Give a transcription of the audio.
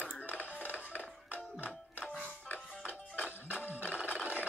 Okay.